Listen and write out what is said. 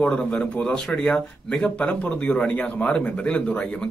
ஆர்டரும் வரும்போது ஆஸ்திரேலியா மிக பலம் பொருந்திய ஒரு அணியாக மாறும் என்பதில் எந்த ஒரு ஐயமும்.